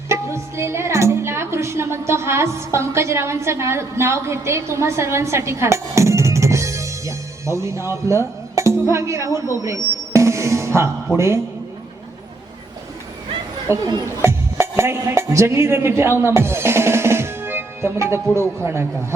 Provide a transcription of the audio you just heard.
रुसलेल्या राधेला कृष्ण म्हणतो हास, पंकजरावांचं नाव घेते तुम्हा सर्वांसाठी खास. या माऊली, नाव आपलं? शुभांगी राहुल बोबडे. हा, पुढे. नाही, जंगली रमी पे आवना महाराज, त्यामध्ये त्या पुढे उखाणा का?